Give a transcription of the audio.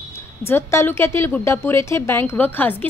जत तालुक्यातील गुड्डापूर येथे बँक व खासगी.